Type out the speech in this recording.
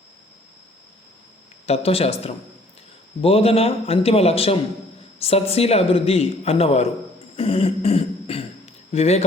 తత్వశాస్త్రం. బోధన అంతిమ లక్ష్యం సత్శీల అభివృద్ధి అన్నవారు?